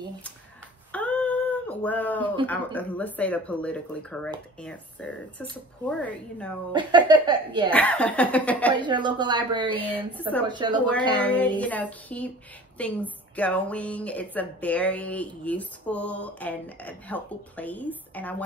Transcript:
Well, let's say the politically correct answer. To support, you know. Yeah. Support your local librarians, support your local counties. You know, keep things going. It's a very useful and helpful place, and I want